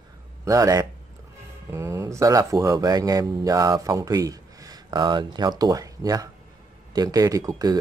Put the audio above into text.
Rất là đẹp, rất là phù hợp với anh em phong thủy theo tuổi nhá. Tiếng kêu thì cực kỳ.